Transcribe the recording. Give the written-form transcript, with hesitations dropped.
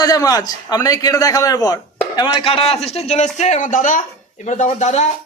তাজা মাছ আমরা এই কেটে দেখাবো এরপর। আমার কাটার অ্যাসিস্ট্যান্ট চলে এসছে আমার দাদা। এবারে তো আমার দাদা।